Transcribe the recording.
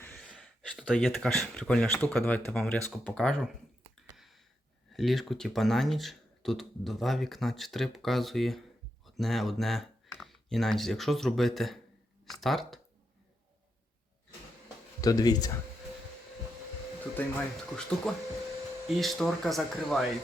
Що тут є така ж прикольна штука, давайте вам різко покажу. Ліжко, типа на ніч. Тут два вікна чи три показує. Одне, одне і на ніч. Якщо зробити старт, то дивіться. Тут я маю таку штуку. І шторка закривається.